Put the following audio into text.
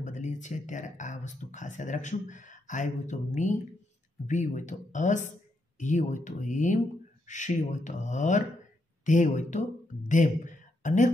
બદલીએ છીએ ત્યારે આ વસ્તુ ખાસ યાદ રાખશું. આઈ હોય તો મી, વી હોય તો અસ, હી હોય તો હિમ, શી હોય તો હર, ધે હોય તો ધેમ. અને